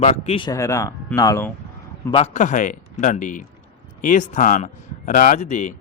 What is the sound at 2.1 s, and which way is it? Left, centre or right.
Speech, left.